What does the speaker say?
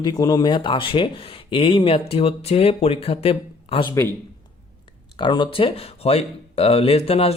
যদি কোনো ম্যাথ আসে, এই ম্যাথটি হচ্ছে পরীক্ষাতে আসবেই, কারণ হচ্ছে হয় লেস দেন আসবে।